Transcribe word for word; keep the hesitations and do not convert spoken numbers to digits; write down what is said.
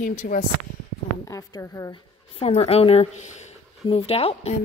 Came to us um, after her former owner moved out, and